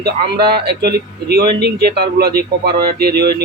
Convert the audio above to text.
কিন্তু আমরা actually rewinding যে তারগুলো দিয়ে কপার ওয়্যার দিয়ে রিওয়াইন্ডিং।